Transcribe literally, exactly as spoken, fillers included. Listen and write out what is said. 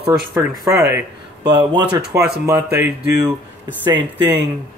First friggin' Friday. But once or twice a month they do the same thing.